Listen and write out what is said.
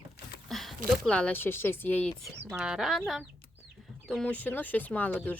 Доклала ще 6 яєць марана, тому що, ну, щось мало дуже.